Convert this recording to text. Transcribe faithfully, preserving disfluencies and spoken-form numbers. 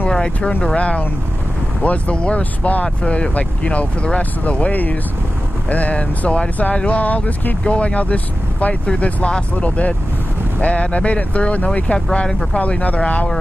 Where I turned around was the worst spot for like, you know, for the rest of the ways. And so I decided, well, I'll just keep going. I'll just fight through this last little bit. And I made it through, and then we kept riding for probably another hour.